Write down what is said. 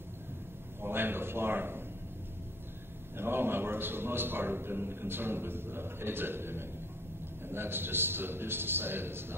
Orlando, Florida. And all of my works, for the most part, have been concerned with the AIDS epidemic. And that's just to say it's